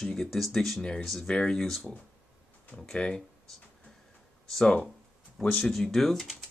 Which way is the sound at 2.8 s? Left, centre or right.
Centre.